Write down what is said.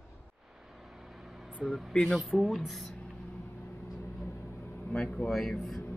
Filipino foods. Microwave.